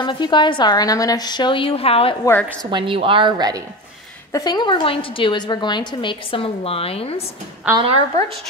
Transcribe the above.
Some of you guys are, and I'm going to show you how it works when you are ready. The thing that we're going to do is we're going to make some lines on our birch